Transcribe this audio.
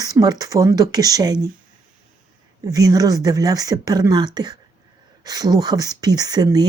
Смартфон до кишені. Він роздивлявся пернатих, слухав спів сини.